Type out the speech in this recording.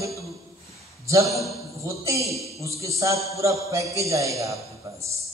फिर तो जन्म होते ही उसके साथ पूरा पैकेज आएगा आपके पास।